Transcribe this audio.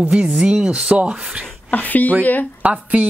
O vizinho sofre. A filha. A filha.